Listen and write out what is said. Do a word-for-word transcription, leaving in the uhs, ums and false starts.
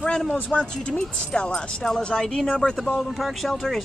For Animals wants you to meet Stella. Stella's I D number at the Baldwin Park Shelter is